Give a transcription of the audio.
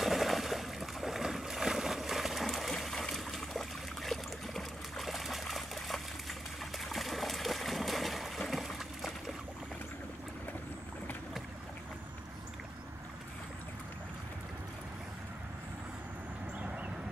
(no speech)